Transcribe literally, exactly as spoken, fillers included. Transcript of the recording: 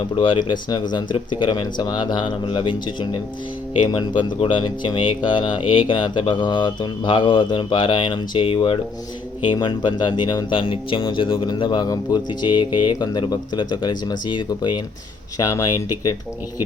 వారి ప్రశ్నలకు సంతృప్తికరమైన సమాధానములు లభించుచుండెను. హేమాడ్ పంత్ కూడా నిత్యం ఏకనా ఏకనాథ భాగవతం భాగవతమును పారాయణం చేయువాడు. హేమాడ్ పంత్ ఆ దినము తాను నిత్యము చదువు గ్రంథభాగం పూర్తి చేయకయే కొందరు భక్తులతో కలిసి మసీదుకు పోయెను. శ్యామ ఇంటి.